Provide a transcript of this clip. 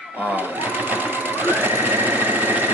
ああ。